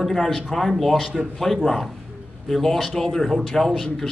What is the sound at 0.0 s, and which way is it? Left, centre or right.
A man's voice, centre.